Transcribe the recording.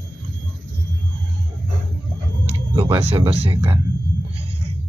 Lupa saya bersihkan.